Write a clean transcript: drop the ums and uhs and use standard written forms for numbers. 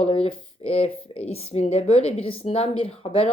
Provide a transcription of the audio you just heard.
Olabilir isminde böyle birisinden bir haber.